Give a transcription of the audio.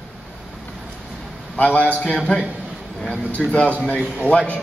My last campaign and the 2008 election.